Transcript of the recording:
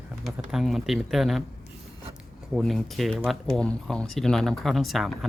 ครับแล้วก็ตั้งมัลติมิเตอร์นะครับ คูณ 1K วัดโอห์มของ solenoid นำเข้าทั้ง 3 อัน